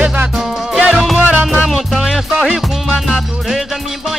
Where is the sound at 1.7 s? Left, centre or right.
Centre.